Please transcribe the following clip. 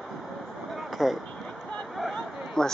Okay.